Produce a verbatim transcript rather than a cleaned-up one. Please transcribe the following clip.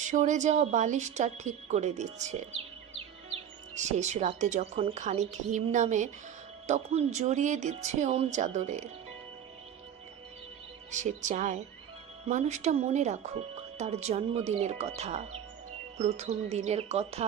সরে যাওয়া বালিশটা ঠিক করে দিচ্ছে। শেষ রাতে যখন খানিক হিম নামে, তখন জড়িয়ে দিচ্ছে ওম চাদরে। সে চায় মানুষটা মনে রাখুক তার জন্মদিনের কথা, প্রথম দিনের কথা।